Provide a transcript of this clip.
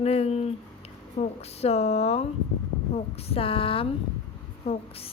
1 6 2 6 3 6